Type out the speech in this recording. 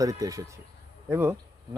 নার্সারিতে এসেছি এবং।